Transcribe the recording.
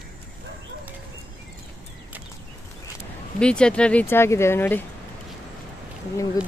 Beach ಹತ್ರ reach ಆಗಿದ್ದೇವೆ ನೋಡಿ. ನಿಮ್ಗೆ.